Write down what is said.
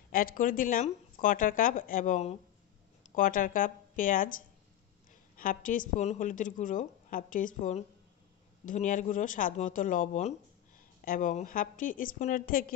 Add করে দিলাম quarter cup এবং কোয়ার্টার কাপ পেঁয়াজ, হাফ টি স্পুন হলুদের গুঁড়ো, হাফ টি স্পুন ধনিয়ার গুঁড়ো, স্বাদ মতো লবণ এবং হাফ টি স্পুনের থেকে।